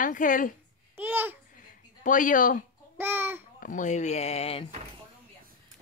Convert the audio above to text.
Ángel. Pollo. Muy bien.